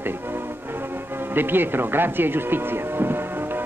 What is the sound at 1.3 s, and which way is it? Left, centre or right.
Speech, right.